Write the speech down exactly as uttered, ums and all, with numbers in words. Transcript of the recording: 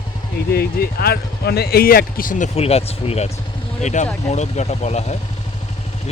এই যে এই যে আর মানে এই এক কি সুন্দর ফুল গাছ, ফুল গাছ, এটা মোরগ জটা বলা হয়।